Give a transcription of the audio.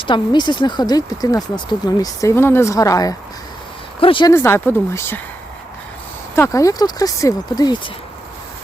Там місяць не ходить, піти на наступне місце, і воно не згорає. Коротше, я не знаю, подумаю ще. Так, а як тут красиво, подивіться.